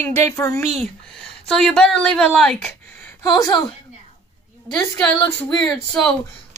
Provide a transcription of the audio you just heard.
Day for me. So you better leave a like. Also, this guy looks weird, so.